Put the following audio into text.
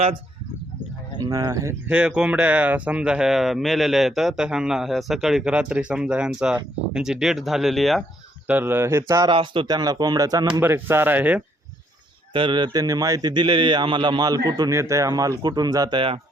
आज हे कोंबड्या समजा ह्या मेलेल्या आहेत, तर ह्यांना ह्या सकाळी का रात्री समजा यांची डेट झालेली आहे. तर हे चारा असतो त्यांना कोंबड्याचा, नंबर एक चारा आहे. तर त्यांनी माहिती दिलेली आहे आम्हाला, माल कुठून येत आहे, माल कुठून जात आहे.